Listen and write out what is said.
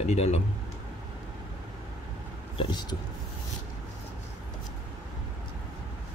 Di dalam. Letak di situ.